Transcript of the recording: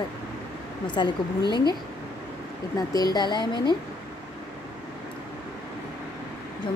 मसाले को भून लेंगे। इतना तेल डाला है मैंने। जो।